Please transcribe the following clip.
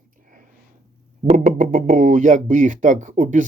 Бу-бу-бу-бу, як би їх так.